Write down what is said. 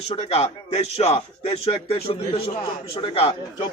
টাকা, 2300, 2301, 2302, 2300, 2400 টাকা।